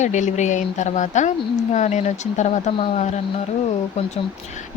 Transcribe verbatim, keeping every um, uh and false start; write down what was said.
Delivery అయిన తర్వాత. ఇంకా నేను వచ్చిన తర్వాత మా వారు అన్నారు కొంచెం.